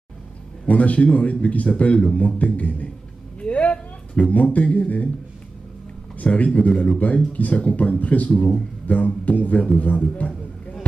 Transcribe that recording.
On a chez nous un rythme qui s'appelle le Montengene. Le Montengene, c'est un rythme de la Lobaye qui s'accompagne très souvent d'un bon verre de vin de palme.